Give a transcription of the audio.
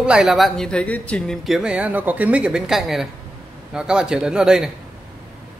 Lúc này là bạn nhìn thấy cái trình tìm kiếm này á, nó có cái mic ở bên cạnh này này. Đó, các bạn chỉ ấn vào đây này.